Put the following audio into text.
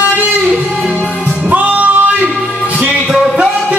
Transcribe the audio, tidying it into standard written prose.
にもう一度だけ。